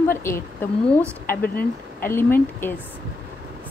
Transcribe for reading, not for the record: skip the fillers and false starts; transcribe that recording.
Number 8. The most abundant element is.